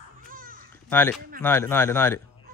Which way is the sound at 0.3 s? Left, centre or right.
Right.